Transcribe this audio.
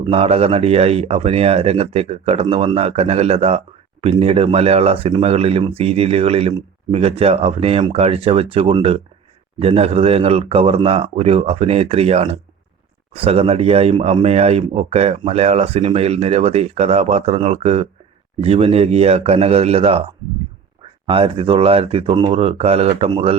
നാടക നടിയായി അഭിനയ രംഗത്തേക്ക് കടന്നു വന്ന കനകലത പിന്നീട് മലയാള സിനിമകളിലും സീരിയലുകളിലും മികച്ച അഭിനയം കാഴ്ചവെച്ചുകൊണ്ട് ജനഹൃദയങ്ങൾ കവർന്ന ഒരു അഭിനേത്രിയാണ്. സഹനടിയായും അമ്മയായും ഒക്കെ മലയാള സിനിമയിൽ നിരവധി കഥാപാത്രങ്ങൾക്ക് ജീവനേകിയ കനകലത 1990 കാലഘട്ടം മുതൽ.